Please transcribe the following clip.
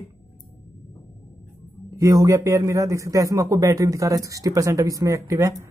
ये हो गया पेयर मेरा, देख सकते हैं। इसमें आपको बैटरी भी दिखा रहा है 60% अभी इसमें एक्टिव है।